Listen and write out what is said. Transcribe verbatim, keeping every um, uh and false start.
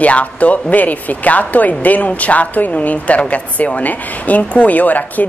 Studiato, verificato e denunciato in un'interrogazione in cui ora chiediamo.